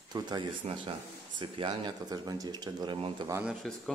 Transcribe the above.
Tutaj jest nasza sypialnia, to też będzie jeszcze doremontowane wszystko.